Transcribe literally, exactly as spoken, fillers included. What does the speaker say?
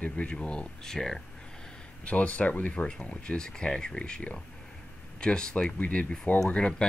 Individual share. So let's start with the first one, which is cash ratio. Just like we did before, we're gonna